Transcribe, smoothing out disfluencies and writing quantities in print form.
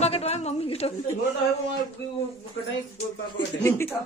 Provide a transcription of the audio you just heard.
कटवाए, मम्मी कटवाए। छोटा है वो कटाई, पापा कटाई।